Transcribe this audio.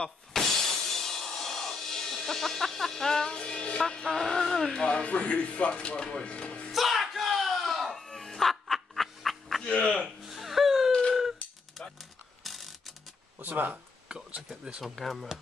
Off! I've really fucked my voice. Fuck off! Yeah. What's the matter? Got to get this on camera.